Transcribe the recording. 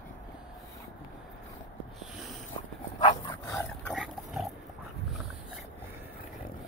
(no speech)